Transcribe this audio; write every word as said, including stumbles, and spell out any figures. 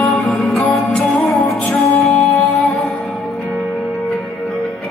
아무것도 없죠.